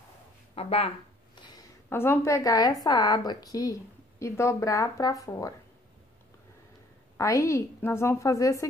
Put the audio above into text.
Abá. Nós vamos pegar essa aba aqui e dobrar pra fora. Aí, nós vamos fazer esse